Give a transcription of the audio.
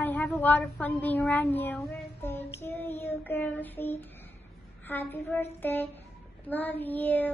I have a lot of fun being around you. Birthday to you, Grandma Fee. Happy birthday. Love you.